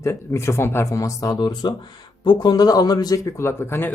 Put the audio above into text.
Mikrofon performansı daha doğrusu. Bu konuda da alınabilecek bir kulaklık. Hani